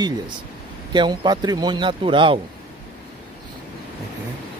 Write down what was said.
Ilhas, que é um patrimônio natural.